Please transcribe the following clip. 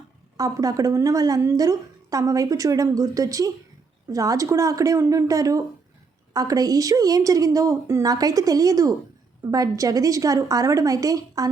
అప్పుడు అక్కడ ఉన్న వాళ్ళందరూ తమ వైపు చూడడం గుర్తొచ్చి, రాజు కూడా అక్కడే ఉండుంటారు. అక్కడ ఇష్యూ ఏం జరిగిందో నాకైతే తెలియదు, బట్ జగదీష్ గారు అరవడం అయితే.